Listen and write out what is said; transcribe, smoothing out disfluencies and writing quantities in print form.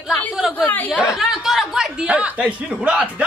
ला तोरा गोद दिया, ला तोरा गोद दिया। तैसिन हुड़ा।